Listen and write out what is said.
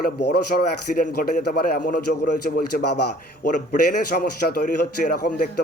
বড় সড়ো অ্যাক্সিডেন্ট ঘটে যেতে পারে, এমনও যোগ রয়েছে বলছে বাবা। ওর ব্রেনে সমস্যা তৈরি হচ্ছে এরকম দেখতে।